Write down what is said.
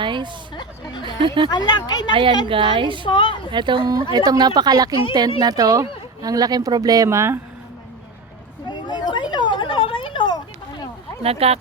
Guys. Ang laki ng Ayan tent guys. namin po. Itong napakalaking tent na to, ang laking problema. Milo, ano, Milo? Nagka